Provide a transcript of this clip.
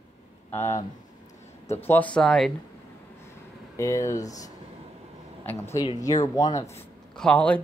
The plus side is I completed year one of college.